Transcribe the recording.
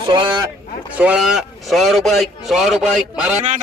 16, 16, 16 रुपये, 16 रुपये मारा.